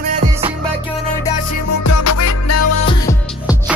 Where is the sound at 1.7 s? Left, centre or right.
Left.